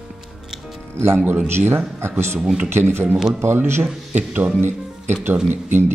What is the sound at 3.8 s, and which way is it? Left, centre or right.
Speech, right.